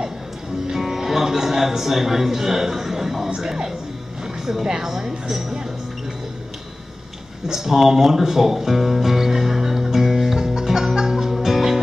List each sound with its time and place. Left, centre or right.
0.7 s speech: centre
3.3 s speech: centre
7.4 s music: centre